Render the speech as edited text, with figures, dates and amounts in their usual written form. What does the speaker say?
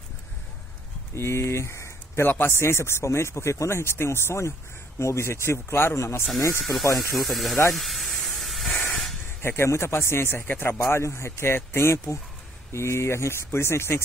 E pela paciência principalmente, porque quando a gente tem um sonho, um objetivo claro na nossa mente, pelo qual a gente luta de verdade, requer muita paciência, requer trabalho, requer tempo, e por isso a gente tem que